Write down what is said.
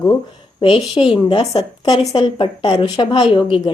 ವೇಶ್ಯೆಯಿಂದ ಸತ್ಕರಿಸಲ್ಪಟ್ಟ ಋಷಭ ಯೋಗಿಗಳ.